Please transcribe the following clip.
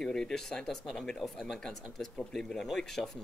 Theoretisch sein, dass man damit auf einmal ein ganz anderes Problem wieder neu geschaffen.